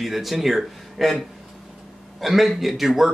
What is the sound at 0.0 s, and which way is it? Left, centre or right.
Speech, centre.